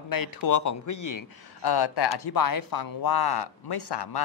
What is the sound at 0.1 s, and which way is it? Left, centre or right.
Speech, left.